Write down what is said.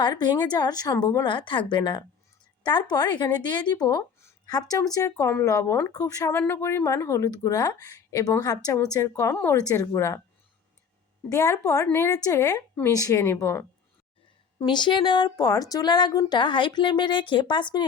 আর ভেঙে যাওয়ার সম্ভাবনা থাকবে না। তারপর এখানে দিয়ে দিব হাফ চামচের কম লবণ, খুব সামান্য পরিমাণ হলুদ গুঁড়া এবং হাফ চামচের কম মরিচের গুঁড়া। দেওয়ার পর নেড়ে চেড়ে মিশিয়ে নিব। মিশিয়ে নেওয়ার পর চুলার আগুনটা হাই ফ্লেমে রেখে 5 মিনিট।